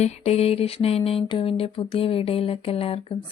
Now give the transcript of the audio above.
Daily dish 992-ന്റെ പുതിയ വീഡിയോയിലേക്ക് എല്ലാവർക്കും.